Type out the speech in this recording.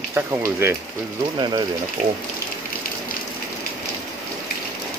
Chắc không được gì, cứ rút lên đây để nó khô.